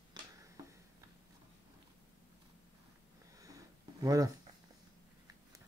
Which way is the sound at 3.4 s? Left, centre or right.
Centre.